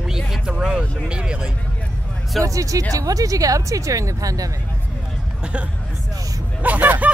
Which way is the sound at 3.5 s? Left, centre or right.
Right.